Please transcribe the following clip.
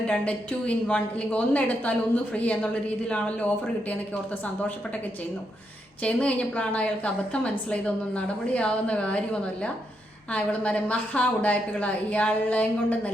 2, 2 in 1, അല്ലെങ്കിൽ ഒന്നെടുത്താൽ ഒന്ന് free എന്നുള്ള രീതിയിലാണല്ലോ ഓഫർ കിട്ടിയെന്നൊക്കെ ഓർത്ത് സന്തോഷപ്പെട്ടൊക്കെ ചെയ്യുന്നു. ചെന്ന് കഴിഞ്ഞപ്പോഴാണ് അയാൾക്ക് അബദ്ധം മനസ്സിലായതൊന്നും നടപടിയാവുന്ന കാര്യമൊന്നുമല്ല. ഇവളുമാരെ മഹാ ഉടായ്പകളാണ്, ഇയാളെയും കൊണ്ട്.